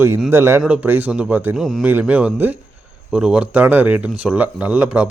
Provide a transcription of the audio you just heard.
இந்த லேண்டோட ப்ரைஸ் வந்து பார்த்திங்கன்னா உண்மையிலுமே வந்து ஒரு ஒர்த்தான ரேட்டுன்னு சொல்லலாம். நல்ல ப்ராப்பர்ட்டி.